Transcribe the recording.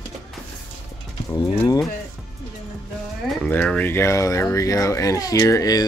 Ooh. And there we go, there we go. And here is